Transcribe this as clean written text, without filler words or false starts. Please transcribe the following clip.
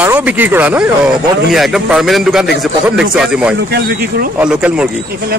আৰু বিক্ৰী কৰা নহয়? অ, বৰ ধুনীয়া, একদম পাৰ্মানেণ্ট দোকান দেখিছো, প্ৰথম দেখিছো আজি মই। লোকেল বিক্ৰী কৰোঁ। অ, লোকেল মুৰ্গী। এইফালে।